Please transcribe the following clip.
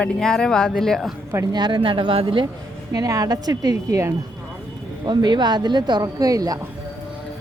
പടിഞ്ഞാറെ വാതിൽ, പടിഞ്ഞാറെ നടവാതിൽ ഇങ്ങനെ അടച്ചിട്ടിരിക്കുകയാണ്. അപ്പം ഈ വാതിൽ തുറക്കുകയില്ല.